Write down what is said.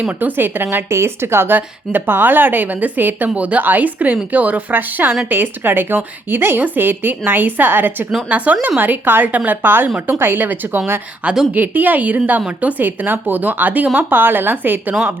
மட்டும் சேர்த்துறங்க டேஸ்ட்டுக்காக. இந்த பாலாடை வந்து சேர்த்தும் போது ஐஸ்கிரீமுக்கு ஒரு ஃப்ரெஷ்ஷான டேஸ்ட் கிடைக்கும். இதையும் சேர்த்து நைஸாக அரைச்சிக்கணும். நான் சொன்ன மாதிரி 1/4 டம்ளர் பால் மட்டும் கையில் வச்சுக்கோங்க. அதுவும் கெட்டியாக இருந்தால் மட்டும் சேர்த்துனா போதும். அதிகமாக பாலெல்லாம் சேர்த்தணும்.